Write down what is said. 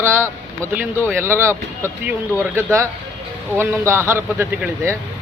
ಮೊದಲಿಂದು ಎಲ್ಲರ ಪ್ರತಿಯೊಂದು ವರ್ಗದ ಒಂದೊಂದು ಆಹಾರ ಪದ್ಧತಿಗಳಿದೆ.